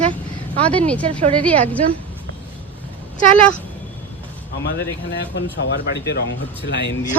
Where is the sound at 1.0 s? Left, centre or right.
Centre.